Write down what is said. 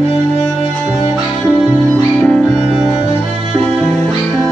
(no speech)